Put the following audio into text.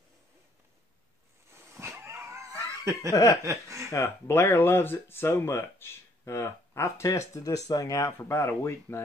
Blair loves it so much. I've tested this thing out for about a week now.